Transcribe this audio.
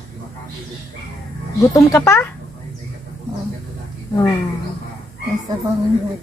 Gutom ka pa? Oh. Nasa bang.